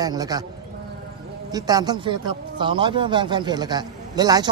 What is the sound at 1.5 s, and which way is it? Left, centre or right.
Speech, centre.